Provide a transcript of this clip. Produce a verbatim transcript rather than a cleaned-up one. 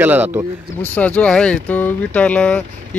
केला जातो. भुसा जो आहे तो विटाला.